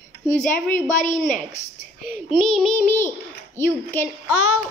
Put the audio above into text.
Who's everybody next? Me, me, me. You can all.